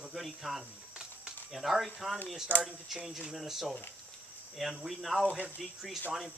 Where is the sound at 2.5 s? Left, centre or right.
Left.